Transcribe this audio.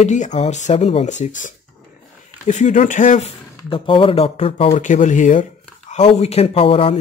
ADR716. If you don't have the power adapter, power cable here, how we can power on